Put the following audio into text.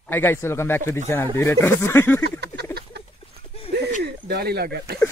Hi guys, welcome back to the channel, the Retro Dolly Logger.